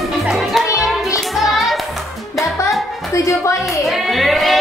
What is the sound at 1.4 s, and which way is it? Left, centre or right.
Music, centre.